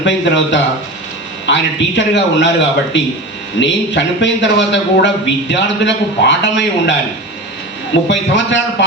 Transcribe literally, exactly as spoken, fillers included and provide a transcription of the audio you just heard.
చనిపోయిన తర్వాత ఆయన టీచర్గా ఉన్నారు కాబట్టి నేను చనిపోయిన తర్వాత కూడా విద్యార్థులకు పాఠమై ఉండాలి. ముప్పై సంవత్సరాలు.